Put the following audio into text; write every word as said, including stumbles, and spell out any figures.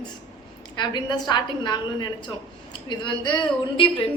அப்படின்னு தான் ஸ்டார்டிங் நாங்களும் நினச்சோம். இது வந்து உண்டி ஃப்ரெண்ட்ஸ்.